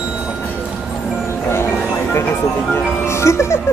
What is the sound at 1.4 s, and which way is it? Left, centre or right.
Music, left.